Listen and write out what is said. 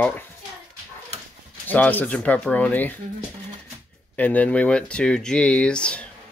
Sausage and pepperoni. And then we went to G's.